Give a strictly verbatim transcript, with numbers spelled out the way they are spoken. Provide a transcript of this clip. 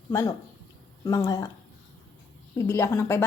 Manok. Mga, bibili ako ng five.